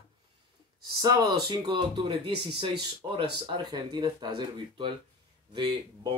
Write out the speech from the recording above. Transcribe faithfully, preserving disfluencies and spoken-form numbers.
Sábado cinco de octubre, dieciséis horas Argentina, taller virtual de